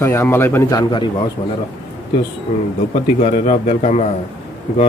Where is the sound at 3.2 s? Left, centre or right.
Left.